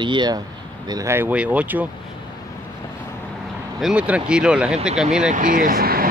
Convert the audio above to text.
Del Highway 8. Es muy tranquilo, la gente camina aquí, es